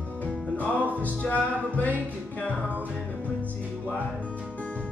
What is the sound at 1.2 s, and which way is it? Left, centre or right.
Music, left.